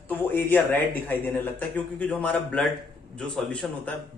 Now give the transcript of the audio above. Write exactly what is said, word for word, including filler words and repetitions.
तो वो area red दिखाई देने लगता है, क्योंकि जो हमारा ब्लड जो सॉल्यूशन होता है।